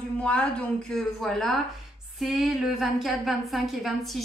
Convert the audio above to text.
Du mois, donc voilà, c'est le 24, 25 et 26.